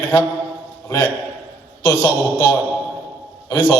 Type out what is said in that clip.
นะครับอันแรกตรวจสอบอุปกรณ์อันที่